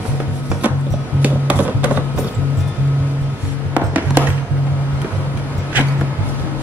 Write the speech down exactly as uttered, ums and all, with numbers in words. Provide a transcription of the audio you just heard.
(no speech)